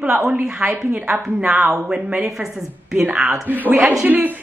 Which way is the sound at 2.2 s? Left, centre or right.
Centre.